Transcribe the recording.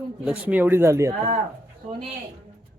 लक्ष्मी एवढी झाली आता. सोने.